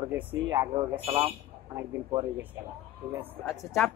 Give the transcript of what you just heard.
গেছি, আগেও গেছিলাম, অনেকদিন পরে গেছিলাম, ঠিক আছে। আচ্ছা, চাপ।